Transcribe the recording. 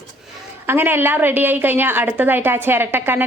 അങ്ങനെ എല്ലാം റെഡിയായി കഴിഞ്ഞാൽ അടുത്തതായിട്ട് ആ ചിരട്ടക്കനൽ.